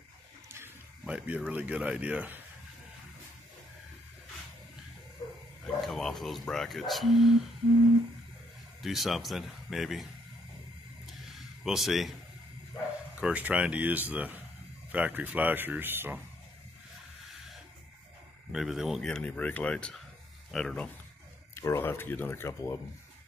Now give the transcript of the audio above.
Might be a really good idea. I can come off those brackets. Do something, maybe. We'll see. Of course, trying to use the factory flashers, so maybe they won't get any brake lights. I don't know. Or I'll have to get another couple of them.